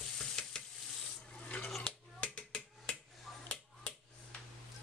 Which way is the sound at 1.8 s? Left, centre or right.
Left.